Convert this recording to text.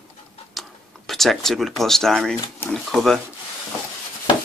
Protected with polystyrene and a cover.